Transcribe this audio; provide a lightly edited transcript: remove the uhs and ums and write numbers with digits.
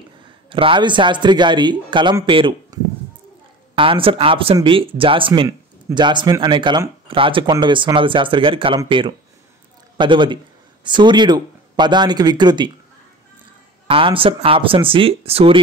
రావి శాస్త్రి గారి కలం పేరు? Answer option B jasmine. Jasmine అనే కలం రాచకొండ విశ్వనాథ శాస్త్రి గారి కలం పేరు. 10వది, సూర్యుడు పదానికి వికృతి? Answer option C సూర్యుడు.